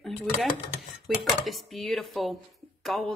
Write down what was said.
Here we go. We've got this beautiful golden.